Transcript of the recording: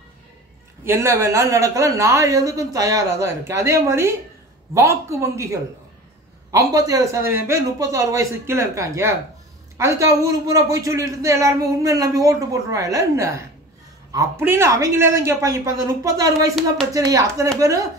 என்ன வேணாலும் நடக்கலாம், நான் எதுக்கும் தயாராக தான் இருக்கேன். அதே மாதிரி வாக்கு வங்கிகள் 57% பேர் 36 வயசு கீழே இருக்காங்க. அதுக்காக ஊரு பூரா போய் சொல்லிட்டு இருந்தால் எல்லாருமே உண்மையை நம்பி ஓட்டு போட்டுருவாங்க என்ன அப்படின்னு அவங்களே தான் கேட்பாங்க. இப்போ அந்த 36 வயசு தான் பிரச்சனையே. அத்தனை பேரும்.